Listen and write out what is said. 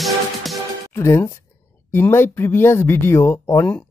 Students, in my previous video on